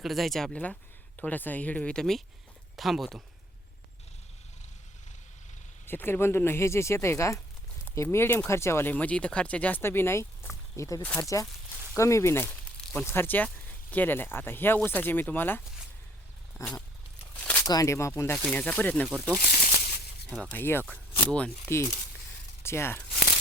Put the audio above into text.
इकडे जायचं आहे आपल्याला. थोडासा व्हिडिओ इथं मी थांबवतो. शेतकरी बंधूंनो, हे जे शेत आहे का, हे मिडियम खर्चावाले, म्हणजे इथं खर्च जास्त बी नाही, इथं बी खर्चा कमी बी नाही, पण खर्चा केलेला आहे. आता ह्या ऊसाचे मी तुम्हाला कांडे मापून दाखवण्याचा प्रयत्न करतो. हे बघा, 1, 2, 3, 4.